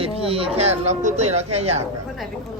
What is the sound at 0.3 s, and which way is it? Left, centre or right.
Speech, right.